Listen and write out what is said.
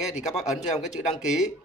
Thì các bác ấn cho em cái chữ đăng ký.